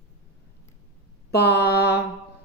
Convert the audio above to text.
Па.